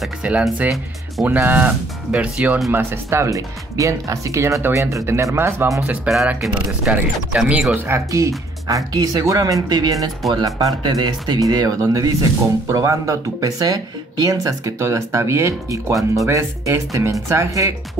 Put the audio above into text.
Que se lance una versión más estable. Bien, así que ya no te voy a entretener más, vamos a esperar a que nos descargue. Amigos, aquí seguramente vienes por la parte de este video donde dice comprobando tu PC, piensas que todo está bien y cuando ves este mensaje,